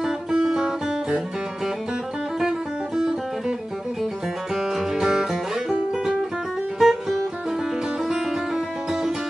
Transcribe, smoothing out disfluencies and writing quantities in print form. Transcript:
(no speech)